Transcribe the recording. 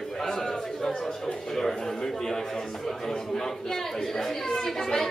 So whether I want to move the icon, whether I want to mark it as a favorite. So.